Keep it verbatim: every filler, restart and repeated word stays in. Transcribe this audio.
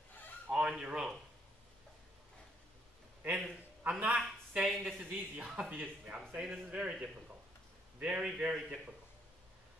On your own. And I'm not saying this is easy, obviously. I'm saying this is very difficult. Very, very difficult.